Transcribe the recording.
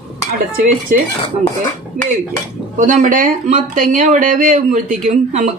അടച്ച് വെച്ച് നമുക്ക് വേവിക്കാം. അപ്പോൾ നമ്മുടെ മത്തങ്ങ അവിടെ വേവുമ്പോഴത്തേക്കും നമുക്ക്